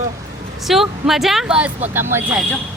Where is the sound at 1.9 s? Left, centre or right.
Right.